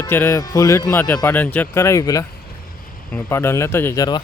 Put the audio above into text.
અત્યારે ફૂલ હીટમાં અત્યારે પાડાને ચેક કરાવી, પેલા પાડાને લેતા જાય ચરવા.